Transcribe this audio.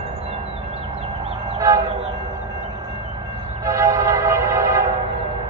(no speech)